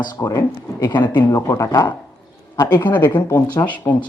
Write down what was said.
করেন, এখানে 3 লক্ষ টাকা, আর এখানে দেখেন 50 50।